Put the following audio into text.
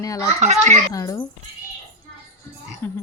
అలా చూస్తూ ఉన్నాడు.